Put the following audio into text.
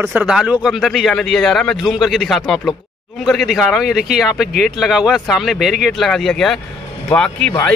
और श्रद्धालुओं को अंदर नहीं जाने दिया जा रहा है। मैं जूम करके दिखाता हूँ आप लोग, जूम करके दिखा रहा हूँ। ये देखिए यहाँ पे गेट लगा हुआ है, सामने बैरिकेड लगा दिया गया है। बाकी भाई।